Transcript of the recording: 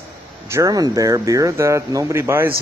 German beer that nobody buys.